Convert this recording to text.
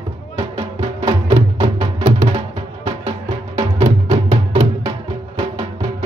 (no speech)